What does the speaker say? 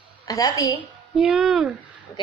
Hati-hati. Ya.